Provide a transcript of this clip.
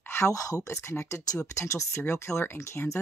How Hope is connected to a potential serial killer in Kansas.